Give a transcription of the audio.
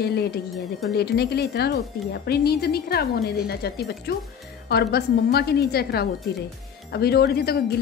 ये लेट गई है, देखो लेटने के लिए इतना रोती है, अपनी नींद नहीं खराब होने देना चाहती बच्चों, और बस मम्मा की नींद चाहे खराब होती रहे। अभी रो रही थी तो।